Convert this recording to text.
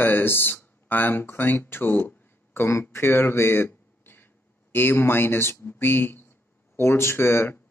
Guys, I am going to compare with a minus b whole square.